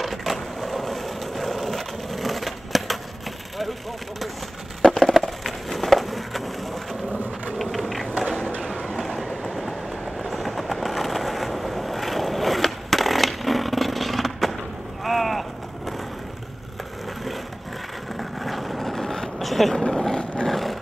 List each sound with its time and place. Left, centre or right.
0.0 s wood: centre
4.8 s a sound: centre
7.1 s a sound: right
8.8 s train: centre
10.3 s vehicle: centre
18.1 s vehicle: centre
19.7 s vehicle: centre